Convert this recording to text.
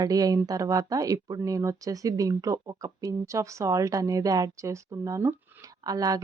Ready అయిన తర్వాత ఇప్పుడు నేను వచ్చేసి దీంట్లో ఒక pinch of salt అనేది యాడ్ చేస్తున్నాను. అలాగే.